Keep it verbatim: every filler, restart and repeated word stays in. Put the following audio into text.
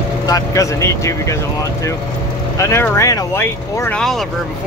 Not because I need to, because I want to. I never ran a White or an Oliver before.